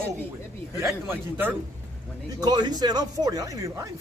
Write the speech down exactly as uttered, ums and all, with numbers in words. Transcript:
Over with. He acting like he thirty. He called. He said I'm forty. I ain't even. I ain't.